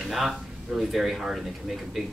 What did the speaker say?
Not really very hard, and they can make a big